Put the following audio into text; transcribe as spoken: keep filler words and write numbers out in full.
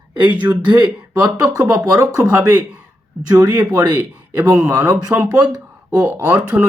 এই যুদ্ধে প্রত্যক্ষ বা পরোক্ষভাবে জড়িয়ে পড়ে এবং মানব সম্পদ ও অর্থনৈতিক।